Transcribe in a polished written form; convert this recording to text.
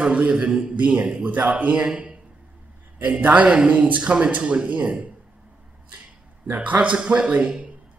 Living being without end, and dying means coming to an end. Now, consequently,